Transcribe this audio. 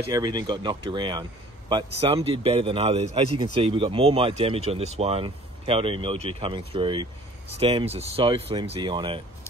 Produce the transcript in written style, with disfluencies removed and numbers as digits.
Everything got knocked around, but some did better than others. As you can see, we've got more mite damage on this one, powdery mildew coming through. Stems are so flimsy on it.